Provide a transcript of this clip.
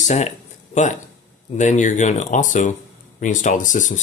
But then you're going to also reinstall the system.